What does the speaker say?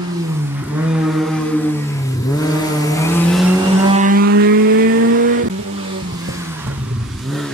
(no speech)